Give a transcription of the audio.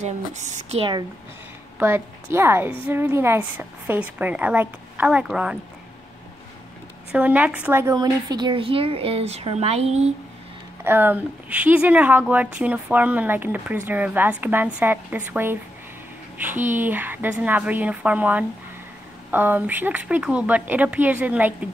I'm scared. But yeah, it's a really nice face print. I like Ron. So next Lego minifigure here is Hermione. She's in her Hogwarts uniform and like in the Prisoner of Azkaban set this wave. She doesn't have her uniform on. She looks pretty cool, but it appears in like the